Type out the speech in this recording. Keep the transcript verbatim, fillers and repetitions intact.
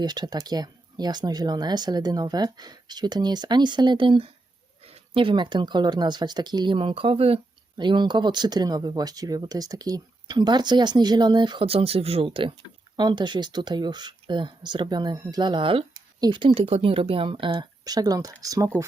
Jeszcze takie jasnozielone, seledynowe. Właściwie to nie jest ani seledyn, nie wiem, jak ten kolor nazwać, taki limonkowy, limonkowo-cytrynowy właściwie, bo to jest taki bardzo jasny zielony wchodzący w żółty. On też jest tutaj już y, zrobiony dla lal. I w tym tygodniu robiłam y, przegląd smoków.